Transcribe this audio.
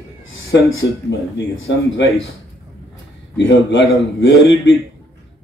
Sunset, நீங்கள் sunrise, you have got a very big.